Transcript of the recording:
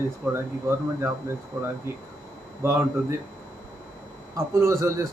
చేసుకోవడానికి, government job చేసుకోవడానికి బాగుంటుంది. అప్పులు వసూలు.